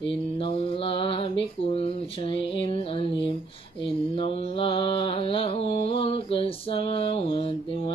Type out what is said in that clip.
إن الله بكل شيء عليم. إن الله له ملك السماوات.